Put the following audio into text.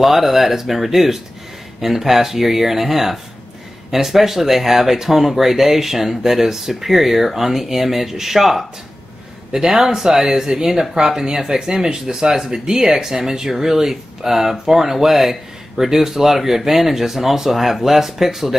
Lot of that has been reduced in the past year, year and a half. And especially they have a tonal gradation that is superior on the image shot. The downside is if you end up cropping the FX image to the size of a DX image, you're really far and away reduced a lot of your advantages and also have less pixel